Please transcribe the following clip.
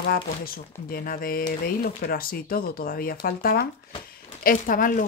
pues eso, llena de hilos, pero así todo todavía faltaban. Estaban los